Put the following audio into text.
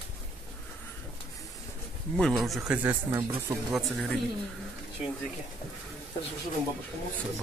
Мыло уже хозяйственное, брусок 20 гривен. Что.